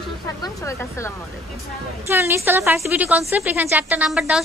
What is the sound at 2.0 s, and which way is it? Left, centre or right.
A woman's voice, centre.